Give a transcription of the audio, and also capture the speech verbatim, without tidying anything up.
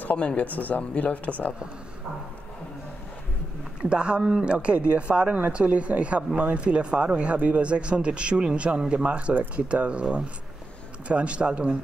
Trommeln wir zusammen. Wie läuft das ab? Da haben, okay, die Erfahrung natürlich, ich habe im Moment viel Erfahrung, ich habe über sechshundert Schulen schon gemacht oder Kita, so Veranstaltungen.